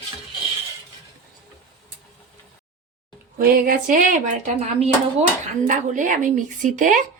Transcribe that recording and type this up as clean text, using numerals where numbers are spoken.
হয়ে গেছে, এবার এটা নামিয়ে নেবো। ঠান্ডা হলে আমি মিক্সিতে